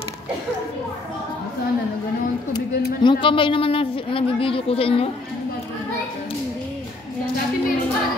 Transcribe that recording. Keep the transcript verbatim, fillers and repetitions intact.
Sana, naganoon tubigan man. Yung kamay naman na nabibideo ko sa inyo. Dati meron talaga.